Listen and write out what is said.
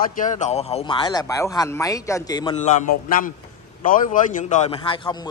Có chế độ hậu mãi là bảo hành máy cho anh chị mình là 1 năm đối với những đời mà 2010.